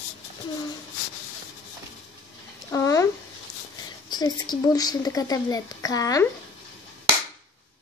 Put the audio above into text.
O, to jest taki bursztyn, taka tabletka.